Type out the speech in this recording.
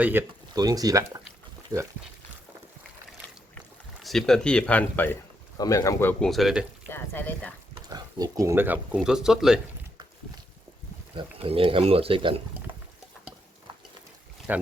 เฮ็ดตัวจังซี่ละ เออ 10 นาทีผ่านไป เอาแม่งหำก้อยเอากุ้งใส่เลยเด้ จ้ะ ใส่เลยจ้ะ อ่ะ นี่กุ้งนะครับ กุ้งสดๆ เลยครับ ให้แม่งหำนวดใส่กัน